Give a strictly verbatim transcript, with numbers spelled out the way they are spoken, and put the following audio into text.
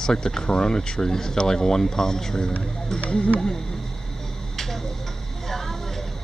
It's like the Corona tree. It's got like one palm tree there.